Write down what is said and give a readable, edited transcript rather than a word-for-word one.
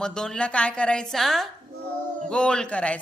मग दोनला काय करायचा? गोल करायचा.